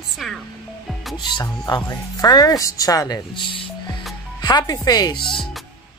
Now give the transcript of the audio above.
Sound. Sound. Okay. First challenge. Happy face.